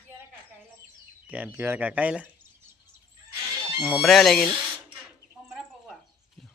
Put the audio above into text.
ટેમ્પી વાળા કાકા એલા મમરા લઈ ગયેલી. મમરા પૌવા.